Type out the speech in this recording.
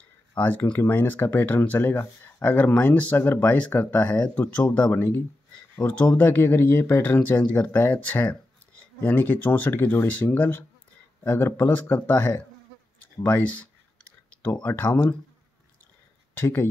आज, क्योंकि माइनस का पैटर्न चलेगा। अगर माइनस 22 करता है तो 14 बनेगी, और 14 की अगर ये पैटर्न चेंज करता है 6, यानी कि 64 की जोड़ी सिंगल। अगर प्लस करता है 22 तो 58, ठीक है।